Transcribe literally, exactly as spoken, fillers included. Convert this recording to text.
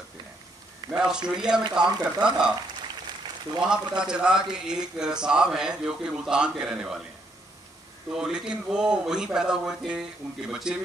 सकते हैं। मैं ऑस्ट्रेलिया में काम करता था तो वहां पता चला कि एक साहब हैं जो कि मुल्तान के रहने वाले हैं, तो लेकिन वो वहीं पैदा हुए थे, उनके बच्चे भी।